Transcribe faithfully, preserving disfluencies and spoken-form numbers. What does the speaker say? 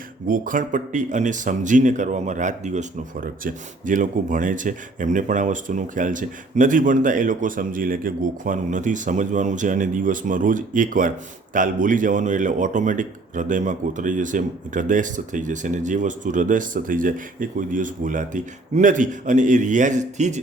ગોખણપટ્ટી અને સમજીને કરવામાં રાત દિવસનો ફરક છે. જે લોકો ભણે છે એમને પણ આ વસ્તુનો ખ્યાલ છે, નથી ભણતા એ લોકો સમજી લે કે ગોખવાનું નથી, સમજવાનું છે અને દિવસમાં રોજ એકવાર તાલ બોલી જવાનો એટલે ઓટોમેટિક હૃદયમાં કોતરાઈ જશે, હૃદયસ્થ થઈ જશે અને જે વસ્તુ હૃદયસ્થ થઈ જાય એ કોઈ દિવસ ભૂલાતી નથી અને એ રિયાઝથી જ.